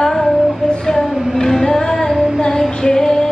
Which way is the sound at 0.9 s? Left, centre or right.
Left.